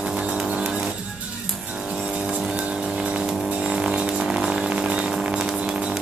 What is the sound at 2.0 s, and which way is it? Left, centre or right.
Vehicle, centre.